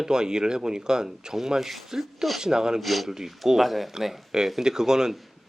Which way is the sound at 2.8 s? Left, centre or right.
Centre.